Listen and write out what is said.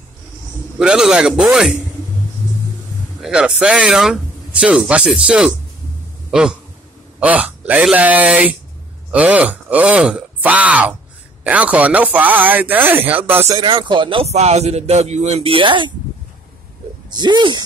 But that look like a boy. They got a fade on. Shoot, watch it, shoot. Oh, oh, Lele. Oh, oh, foul. They don't call no foul. All right, dang. I was about to say they don't call no fouls in the WNBA. Gee.